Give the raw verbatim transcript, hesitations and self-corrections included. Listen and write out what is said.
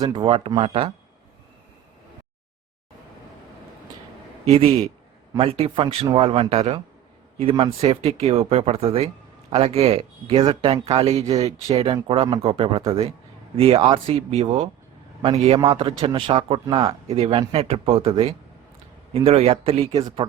What మాట. ఇది multi function valve అంటారు. ఇది మన సేఫ్టీకి ఉపయోగపడుతుంది. అలాగే గీజర్ ట్యాంక్ ఖాళీ చేయడానికి కూడా మనకు ఉపయోగపడుతుంది. ఇది ఆర్సీబీఓ. మనకి ఏమాత్రం చిన్న షాక్ కొట్టినా ఇది వెంటనే ట్రిప్ అవుతుంది. ఇందులో ఎర్త్ లీకేజ్.